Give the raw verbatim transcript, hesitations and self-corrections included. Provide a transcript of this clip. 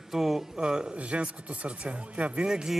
А, женското сърце. Тя винаги